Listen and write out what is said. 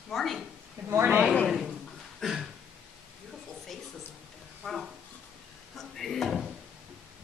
Morning. Good morning. Beautiful faces out there. Wow.